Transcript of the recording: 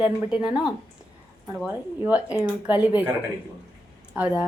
ಅಂದ್ಬಿಟ್ಟು ನಾನು ನೋಡ್ಬೋದು, ಇವಾಗ ಕಲಿಬೇಕು. ಕರೆಕ್ಟಾಗೈತಿ ಇವಾಗ. ಹೌದಾ?